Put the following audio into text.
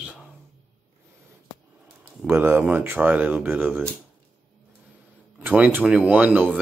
But I'm gonna try a little bit of it. 2021 November.